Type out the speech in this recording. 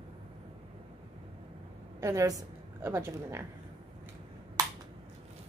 And there's a bunch of them in there.